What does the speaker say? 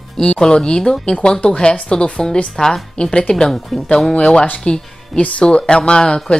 e colorido, enquanto o resto do fundo está em preto e branco. Então eu acho que isso é uma coisa.